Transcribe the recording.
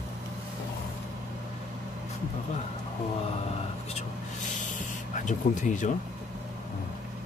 품바가, 와, 그쵸. 완전 곰탱이죠.